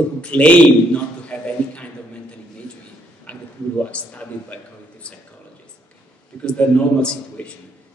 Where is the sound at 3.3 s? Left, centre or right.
Centre.